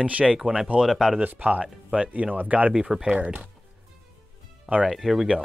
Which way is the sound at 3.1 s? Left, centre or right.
Right.